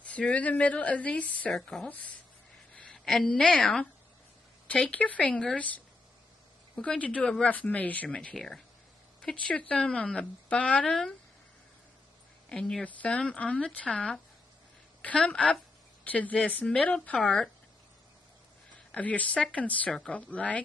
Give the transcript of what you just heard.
Through the middle of these circles. And now, take your fingers. We're going to do a rough measurement here. Put your thumb on the bottom and your thumb on the top. Come up to this middle part of your second circle like